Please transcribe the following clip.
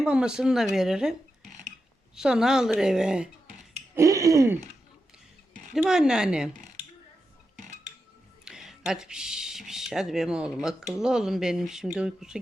Mamasını da veririm. Sonra alır eve. Değil mi anneannem? Hadi piş, piş, hadi benim oğlum. Akıllı oğlum benim, şimdi uykusu.